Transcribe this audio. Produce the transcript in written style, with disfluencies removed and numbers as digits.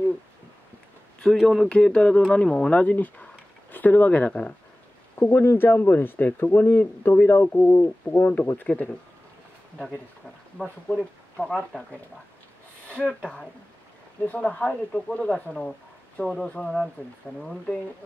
通常の軽トラと何も同じにしてるわけだから、ここにジャンボにして、そこに扉をこう、ポコンとこうつけてるだけですから、まあそこでパカッと開ければ、スーッと入る。で、その入るところが、ちょうどなんていうんですかね、運転、